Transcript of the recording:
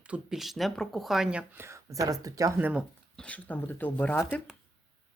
Тут більш не про кохання. Зараз дотягнемо, що там будете обирати.